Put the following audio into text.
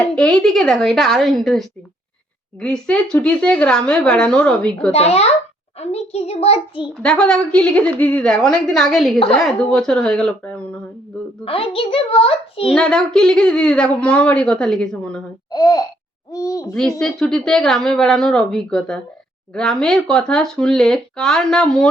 এইদিকে দেখো, এটা আরো ইন্টারেস্টিং, গ্রীষ্মের ছুটিতে গ্রামে বেড়ানোর অভিজ্ঞতা। দাঁড়াও, আমি কিছু বলছি। দেখো দেখো কি লিখেছে দিদি, দেখ অনেকদিন আগে লিখেছে, হ্যাঁ 2 বছর হয়ে গেল প্রায় মনে হয়। আমি কিছু বলছি। না দেখো কি লিখেছে দিদি, দেখো মামাবাড়ির কথা লিখেছে মনে হয়। A, B, C. গ্রীষ্মের ছুটিতে গ্রামে বেড়ানোর অভিজ্ঞতা। গ্রামের কথা শুনলে কার না মন।